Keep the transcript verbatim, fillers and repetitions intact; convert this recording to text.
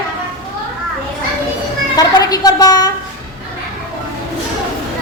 তারপরে কি করবা?